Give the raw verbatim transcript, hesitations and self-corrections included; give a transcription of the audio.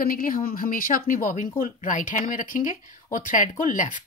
करने के लिए हम हमेशा अपनी बॉबिन को राइट हैंड में रखेंगे और थ्रेड को लेफ्ट।